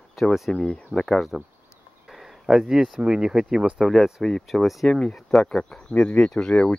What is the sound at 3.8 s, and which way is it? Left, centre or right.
Speech, centre.